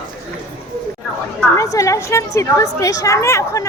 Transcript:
আমরা চলে আসলাম চিতপুর স্টেশনে। এখন।